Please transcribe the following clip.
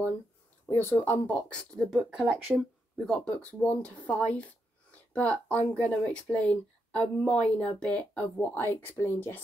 We also unboxed the book collection. We got books 1 to 5, but I'm going to explain a minor bit of what I explained yesterday.